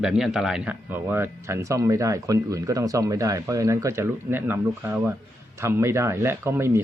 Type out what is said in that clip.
แบบนี้อันตรายนะฮะบอกว่าฉันซ่อมไม่ได้คนอื่นก็ต้องซ่อมไม่ได้ เพราะฉะนั้นก็จะแนะนำลูกค้าว่าทำไม่ได้และก็ไม่มี